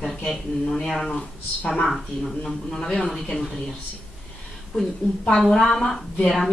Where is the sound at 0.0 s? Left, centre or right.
Centre.